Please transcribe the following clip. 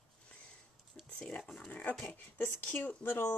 Let's see that one on there. Okay, this cute little